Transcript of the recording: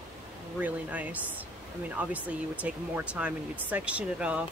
Really nice. I mean, obviously you would take more time and you'd section it off.